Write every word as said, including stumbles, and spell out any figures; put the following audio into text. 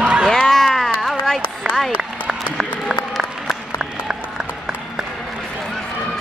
Yeah, all right, psych.